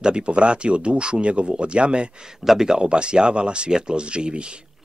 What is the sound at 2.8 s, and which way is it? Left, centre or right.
Speech, right.